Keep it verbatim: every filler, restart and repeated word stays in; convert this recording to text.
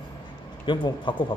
이건 뭐 바꿔 바꿔.